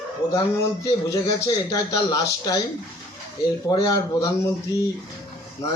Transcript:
প্রধানমন্ত্রী বুঝে গেছে এটাই তার লাস্ট টাইম, এরপরে আর প্রধানমন্ত্রী।